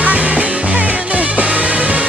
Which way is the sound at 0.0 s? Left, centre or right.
Right.